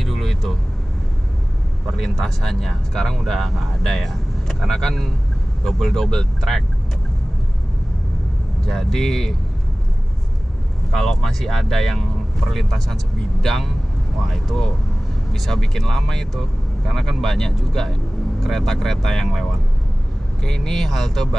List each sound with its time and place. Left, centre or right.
0.0 s vehicle: centre
1.9 s speech: centre
8.6 s speech: centre
10.9 s speech: centre
20.4 s speech: centre